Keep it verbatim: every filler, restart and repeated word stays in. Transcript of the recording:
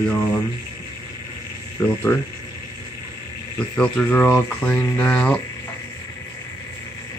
On filter. The filters are all cleaned out.